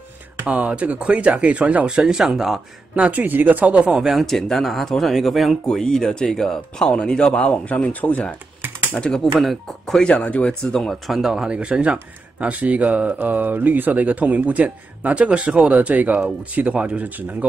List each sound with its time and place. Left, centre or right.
0.5 s speech: right
3.0 s speech: right
4.0 s speech: centre; by 8.2 s left
8.9 s speech: centre
9.4 s speech: centre
10.0 s speech: left
10.6 s speech: centre; by 17.5 s right